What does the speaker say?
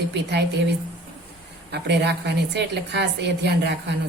થાય તેવી આપણે રાખવાની છે, એટલે ખાસ એ ધ્યાન રાખવાનું.